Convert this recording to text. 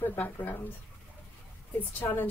Background. Its challenge.